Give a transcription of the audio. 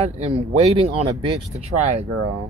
I am waiting on a bitch to try it, girl.